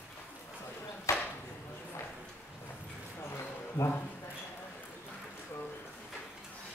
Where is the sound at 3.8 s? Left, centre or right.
Left.